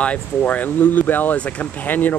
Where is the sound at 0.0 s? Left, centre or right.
Left.